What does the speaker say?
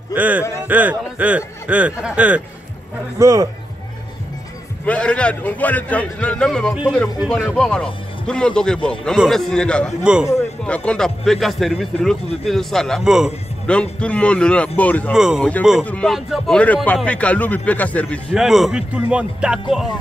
Bon. Mais regarde, on voit les, non, mais on va les voir alors. Tout le monde est bon. On a signé kaka. Bon. Na compte ya PK Service, de l'autre société de ça là. Bon. Donc tout le monde est là, bord. Bon, bon. Tout le monde. On est de Papi Kaloubi, PK Service. Bon. Tout le monde d'accord.